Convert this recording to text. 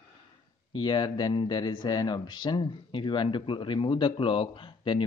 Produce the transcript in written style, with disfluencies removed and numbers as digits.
Here then there is an option, if you want to remove the clock, then you